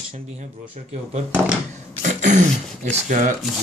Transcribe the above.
भी हैं ब्रोशर के ऊपर। इसका।